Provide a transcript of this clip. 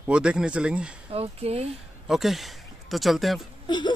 वो देखने चलेंगे। ओके ओके, तो चलते हैं अब।